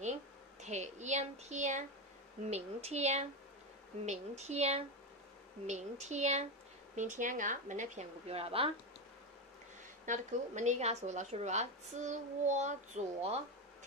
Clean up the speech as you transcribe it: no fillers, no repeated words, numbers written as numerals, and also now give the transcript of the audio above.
ရင် 天天明天明天明天明天ကမနက်ဖြန်ကိုပြောတာပါ။နောက်တစ်ခုမနေ့ကဆိုတော့ဆိုတော့自我昨。